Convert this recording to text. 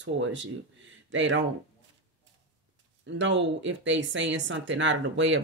towards you. They don't know if they saying something out of the way.